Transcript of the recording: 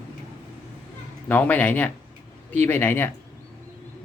น้องไปไหนเนี่ย พี่ไปไหนเนี่ย